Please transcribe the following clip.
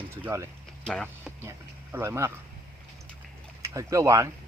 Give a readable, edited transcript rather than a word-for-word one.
สุดยอดเลย ไหนอ่ะ เนี่ย อร่อยมาก เผ็ดเปรี้ยวหวาน